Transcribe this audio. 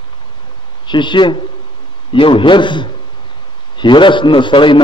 چې شي یو هرس نه سړی.